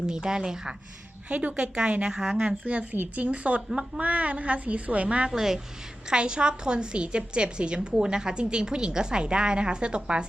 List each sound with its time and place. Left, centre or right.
0.1 s a woman's voice: centre
1.3 s a woman's voice: right; by 2.6 s centre
2.6 s a woman's voice: right
3.7 s a woman's voice: right
4.0 s a woman's voice: right
5.3 s a woman's voice: centre
6.1 s a woman's voice: right